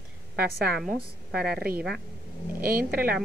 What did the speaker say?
Pasamos para arriba entre la